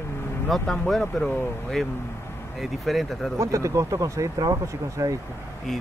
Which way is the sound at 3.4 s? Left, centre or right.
Right.